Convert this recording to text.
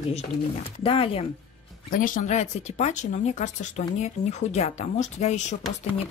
Вещь для меня. Далее. Конечно, нравятся эти патчи, но мне кажется, что они не худят. А может, я еще просто не